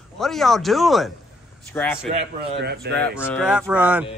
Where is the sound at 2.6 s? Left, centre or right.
Right.